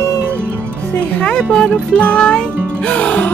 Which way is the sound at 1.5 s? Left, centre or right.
Centre.